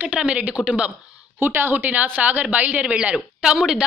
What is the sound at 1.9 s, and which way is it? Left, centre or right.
A woman's voice, right.